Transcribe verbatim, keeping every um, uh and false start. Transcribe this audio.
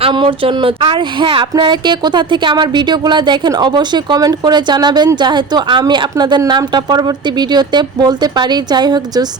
আম্মুর জন্য। আর হ্যাঁ, আপনারা কে কোথা থেকে আমার ভিডিওগুলো দেখেন অবশ্যই কমেন্ট করে জানাবেন, যেহেতু আমি আপনাদের নামটা পরবর্তী ভিডিওতে বলতে পারি। যাই হোক, জুস।